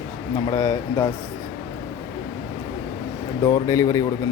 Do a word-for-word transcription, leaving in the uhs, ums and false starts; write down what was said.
നമ്മുടെ എന്താ door delivery കൊടുക്കുന്ന.